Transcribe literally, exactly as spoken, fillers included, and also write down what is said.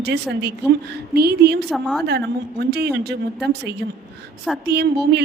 சந்திக்கும், நீதியும் சமாதானமும் ஒன்றையொன்று முத்தம் செய்யும். சத்தியம் பூமியில்.